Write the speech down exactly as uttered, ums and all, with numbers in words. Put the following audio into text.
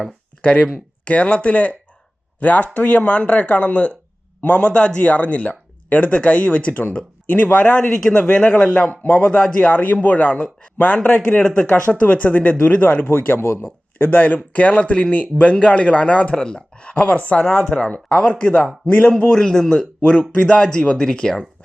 കാര്യം കേരളത്തിലെ രാഷ്ട്രീയ മാൻഡ്രേക്കാണെന്ന് മമതാജി അറിഞ്ഞില്ല, എടുത്ത് കൈ വെച്ചിട്ടുണ്ട്. ഇനി വരാനിരിക്കുന്ന വിനകളെല്ലാം മമതാജി അറിയുമ്പോഴാണ് മാൻഡ്രേക്കിനെടുത്ത് കഷത്ത് വെച്ചതിന്റെ ദുരിതം അനുഭവിക്കാൻ പോകുന്നത്. എന്തായാലും കേരളത്തിൽ ഇനി ബംഗാളികൾ അനാഥരല്ല, അവർ സനാഥരാണ്. അവർക്കിതാ നിലമ്പൂരിൽ നിന്ന് ഒരു പിതാജി വന്നിരിക്കുകയാണ്.